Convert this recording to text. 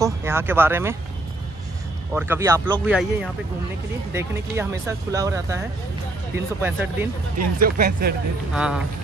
यहाँ के बारे में। और कभी आप लोग भी आइए यहाँ पे घूमने के लिए, देखने के लिए, हमेशा खुला हुआ रहता है 365 दिन। 365 दिन। हाँ।